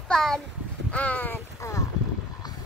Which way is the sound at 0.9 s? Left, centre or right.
Left.